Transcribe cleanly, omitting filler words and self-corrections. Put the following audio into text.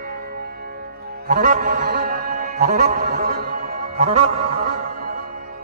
(no speech)